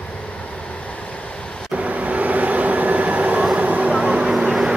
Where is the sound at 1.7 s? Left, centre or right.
Right.